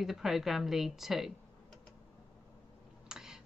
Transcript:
The programme lead too.